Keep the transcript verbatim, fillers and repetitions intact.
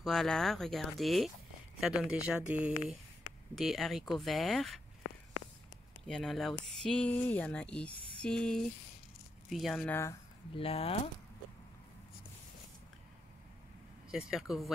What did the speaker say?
Voilà, regardez, ça donne déjà des, des haricots verts. Il y en a là aussi, il y en a ici, puis il y en a là. J'espère que vous voyez.